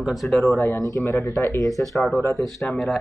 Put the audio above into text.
Consider हो रहा है, यानी कि मेरा डेटा ए से स्टार्ट हो रहा है, तो इस टाइम मेरा।